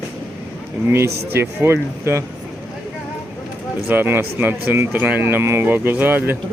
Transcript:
В місті Фульда. Зараз на центральному вокзалі.